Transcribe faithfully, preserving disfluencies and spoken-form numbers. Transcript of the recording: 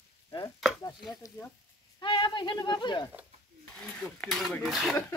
He? Hai, abai, hello, babai.